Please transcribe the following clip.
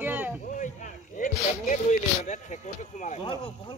এই ঠেকে ধৰিলে, ঠেকতে সোমালে।